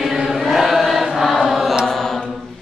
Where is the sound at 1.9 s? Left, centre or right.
Centre.